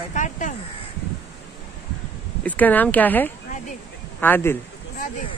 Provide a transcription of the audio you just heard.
इसका नाम क्या है? आदिल। आदिल।